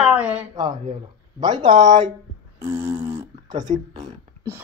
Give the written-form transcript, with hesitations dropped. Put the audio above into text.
יאללה. ביי ביי. תעשי.